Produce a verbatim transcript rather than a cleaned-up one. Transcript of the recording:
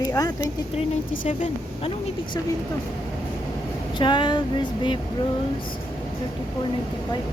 Ah, twenty-three ninety-seven. Anong ibig sabihin to? Child Beef Rolls, thirty-four ninety-five.